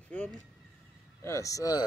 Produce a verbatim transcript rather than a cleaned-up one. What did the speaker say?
Feel me? Yes, sir.